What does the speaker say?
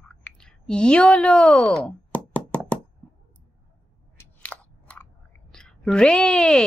Yellow, red.